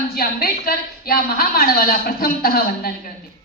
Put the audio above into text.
आंबेडकर या महामानवाला प्रथमतः वंदन करते.